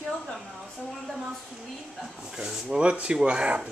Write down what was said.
Kill the mouse. I want the mouse to leave the house. Okay, well, let's see what happens.